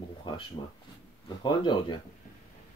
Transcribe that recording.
ברוכה שמה. נכון, ג'ורג'יה?